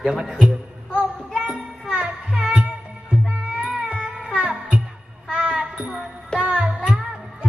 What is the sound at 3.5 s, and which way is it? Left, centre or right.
Music, right.